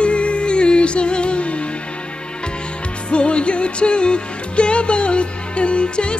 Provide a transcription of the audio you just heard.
Reason for you to give up and